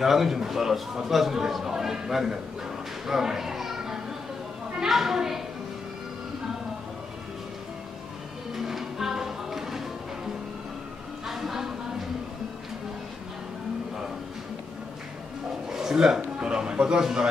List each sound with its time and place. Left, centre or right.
0.0 s a man's voice: centre
3.1 s children playing: centre
4.8 s a man's voice: centre
8.5 s music: centre
11.2 s a sound: centre
15.7 s a sound: centre
16.3 s a man's voice: right